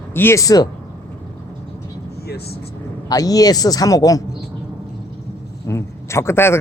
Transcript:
ES. ES. 아, ES 350. 적다.